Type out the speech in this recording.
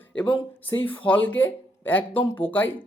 এবং সেই ফলকে একদম পোকায়।